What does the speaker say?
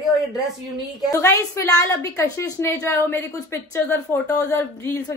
और ये dress unique है। तो गाइस फिलहाल अभी कशिश ने जो है वो मेरी कुछ पिक्चर्स और फोटोज और रील्स।